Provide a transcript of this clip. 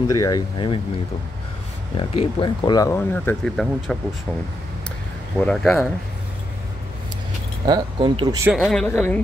Ahí mismito. Y aquí, pues, con la doña te tiras un chapuzón. Por acá. Ah, construcción. Ah, mira qué lindo.